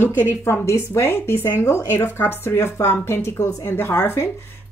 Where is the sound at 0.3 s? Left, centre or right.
Left.